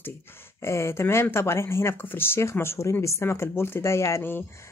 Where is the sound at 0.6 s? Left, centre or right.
Left.